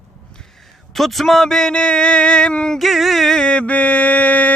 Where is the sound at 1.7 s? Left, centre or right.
Left.